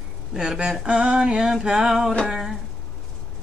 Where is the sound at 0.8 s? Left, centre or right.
Centre.